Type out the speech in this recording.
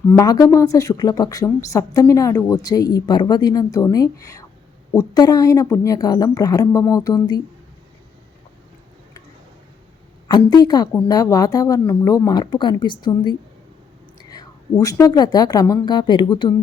మాఘమాస శుక్లపక్షం సప్తమి నాడు వచ్చే ఈ పర్వదినంతోనే ఉత్తరాయణ పుణ్యకాలం ప్రారంభమవుతుంది. అంతేకాకుండా వాతావరణంలో మార్పు కనిపిస్తుంది. ఉష్ణోగ్రత క్రమంగా పెరుగుతుంది.